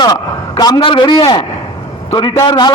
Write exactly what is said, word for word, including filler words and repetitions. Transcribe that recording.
कामगार घरी आहे, तो रिटायर झाला.